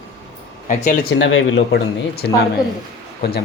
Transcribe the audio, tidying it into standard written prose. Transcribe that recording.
Actually చిన్న baby లోపల ఉంది, చిన్న ఆమె కొంచెం.